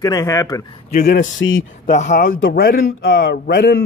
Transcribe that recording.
Gonna happen. You're gonna see the red and